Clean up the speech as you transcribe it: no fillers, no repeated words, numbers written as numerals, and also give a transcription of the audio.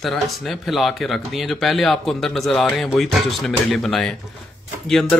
तरह इसने फैला के रख दिए हैं। जो पहले आपको अंदर नजर आ रहे हैं वही थे जो उसने मेरे लिए बनाए हैं। ये अंदर।